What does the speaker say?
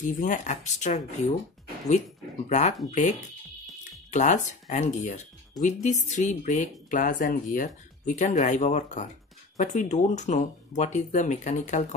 Giving an abstract view with brake, clutch and gear. With these three, brake, clutch and gear, we can drive our car. But we don't know what is the mechanical.